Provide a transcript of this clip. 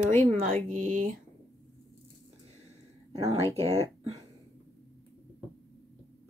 Really muggy. I don't like it.